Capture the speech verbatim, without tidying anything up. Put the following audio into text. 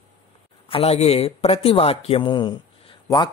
అలాగే ప్రతి వాక్యము. వాక్య.